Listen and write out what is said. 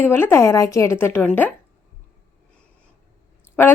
ഇതുപോലെ തയ്യാറാക്കി എടുത്തിട്ടുണ്ട്. വളരെ